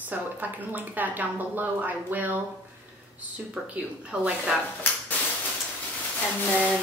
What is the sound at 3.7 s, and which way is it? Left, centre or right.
Speech, centre.